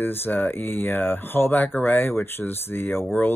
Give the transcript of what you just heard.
Is a Halbach array, which is the